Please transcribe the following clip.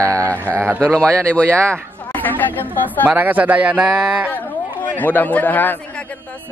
Hatur lumayan, Ibu, ya. Marangga sadayana. Mudah-mudahan.